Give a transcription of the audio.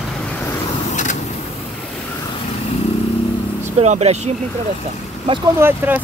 Esperar uma brechinha para atravessar. Mas quando vai atravessar